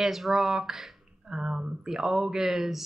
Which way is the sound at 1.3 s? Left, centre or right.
Right.